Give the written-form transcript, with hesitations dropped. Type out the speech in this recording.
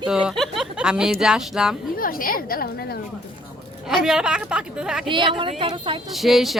তো আমি যে আসলাম সেই।